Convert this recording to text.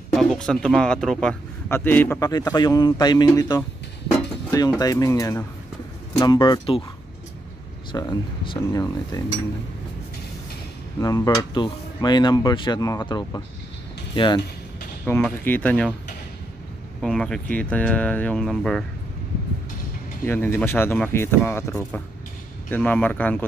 Mabuksan to mga katropa. At ipapakita ko yung timing nito. Ito yung timing niya, no? Number 2. Saan? Saan yung timing na? Number 2. May number siya mga katropa. Yan. Kung makikita nyo, kung makikita yung number. Yun, hindi masyado makita mga katropa. Yan, mamarkahan ko.